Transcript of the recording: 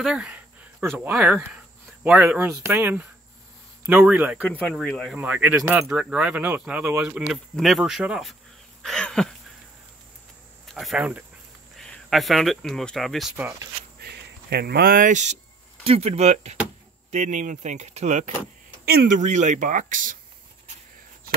There, there's a wire. Wire that runs the fan. No relay. Couldn't find a relay. I'm like, it is not a direct drive. I know it's not. Otherwise, it would never shut off. I found it. I found it in the most obvious spot. And my stupid butt didn't even think to look in the relay box. So